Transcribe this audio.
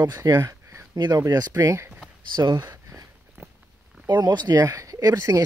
Of, yeah, middle of the spring, so almost, yeah, everything.